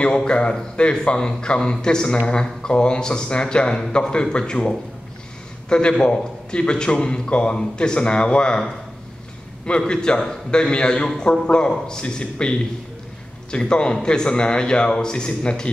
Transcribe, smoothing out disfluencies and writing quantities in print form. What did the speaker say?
มีโอกาสได้ฟังคำเทศนาของศาสนาจารย์ดร.ประจวบ ท่านได้บอกที่ประชุมก่อนเทศนาว่า เมื่อคริสตจักรได้มีอายุครบรอบ 40 ปี จึงต้องเทศนายาว 40 นาที